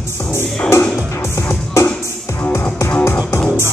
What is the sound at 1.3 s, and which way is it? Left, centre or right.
Music, left.